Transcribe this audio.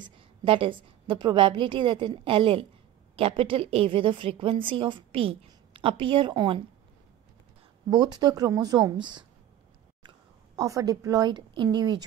That is, the probability that an allele capital A with a frequency of P appear on both the chromosomes of a diploid individual.